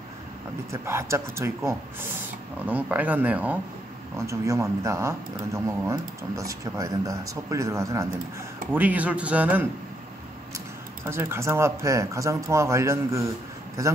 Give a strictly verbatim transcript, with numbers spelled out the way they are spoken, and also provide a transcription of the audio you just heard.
밑에 바짝 붙어 있고 어, 너무 빨갛네요. 이건 좀 위험합니다. 이런 종목은 좀 더 지켜봐야 된다. 섣불리 들어가서는 안 됩니다. 우리기술투자는 사실 가상화폐, 가상통화 관련 그 대장